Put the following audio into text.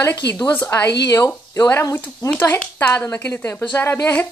Olha aqui, duas. Aí eu era muito, muito arretada naquele tempo. Eu já era bem arretada.